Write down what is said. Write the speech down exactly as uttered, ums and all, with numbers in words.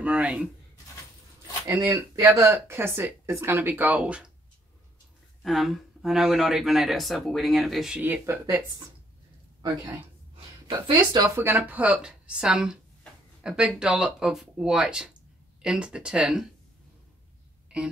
Marine. And then the other kiss is going to be gold. Um, I know we're not even at our silver wedding anniversary yet, but that's okay. But first off, we're going to put some, a big dollop of white into the tin. And